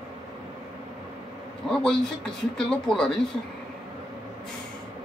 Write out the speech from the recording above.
No, el güey dice que sí, que lo polariza.